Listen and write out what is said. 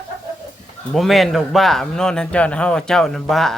ບໍ່ແມ່ນດອກບ້າ ມານອນນຳເຈົ້ານະ ເຮົາວ່າເຈົ້ານັ້ນບ້